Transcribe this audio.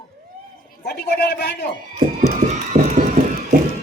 గట్టి కొట్టాలి బ్యాండ్.